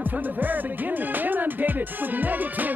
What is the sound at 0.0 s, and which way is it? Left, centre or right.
Music, right.